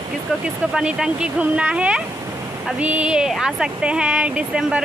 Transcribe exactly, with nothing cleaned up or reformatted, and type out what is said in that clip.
किसको किसको पानी टंकी घूमना है अभी आ सकते हैं दिसंबर।